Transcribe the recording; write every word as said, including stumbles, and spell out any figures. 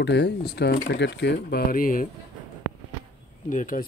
है इसका पैकेट के बाहर ही है, देखा।